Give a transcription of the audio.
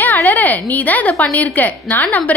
அழற? நீ தான் இதை பண்ணிருக்க, நான் நம்புறேன்.